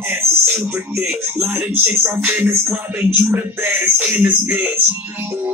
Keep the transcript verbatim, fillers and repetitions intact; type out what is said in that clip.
Ass is super thick. Lot of chicks off in this club and you the baddest in this bitch.